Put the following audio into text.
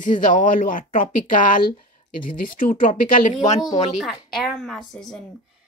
This is the all tropical. These two tropical and one We will poly. Look at air masses and.